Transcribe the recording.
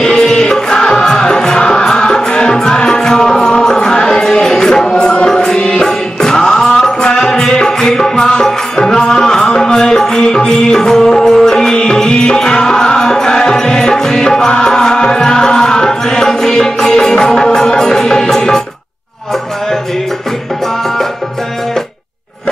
राम मनोहर जोरी। पर कृपा राम जी की होई। पर कृपा राम जी की होई। पर कृपा।